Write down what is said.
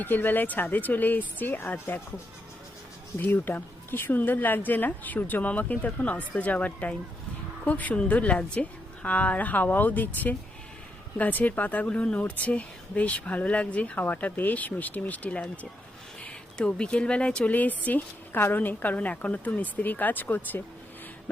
বিকেলবেলায় ছাদে চলে এসেছি, আর দেখো ভিউটা কি সুন্দর লাগছে না? সূর্য মামা কিন্তু এখন অস্ত যাওয়ার টাইম, খুব সুন্দর লাগছে। আর হাওয়াও দিচ্ছে, গাছের পাতাগুলো নড়ছে, বেশ ভালো লাগছে, হাওয়াটা বেশ মিষ্টি মিষ্টি লাগছে। তো বিকেলবেলায় চলে এসেছি কারণ এখনও তো মিস্ত্রি কাজ করছে।